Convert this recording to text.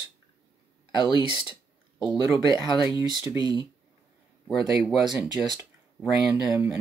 At least a little bit how they used to be, where they wasn't just random and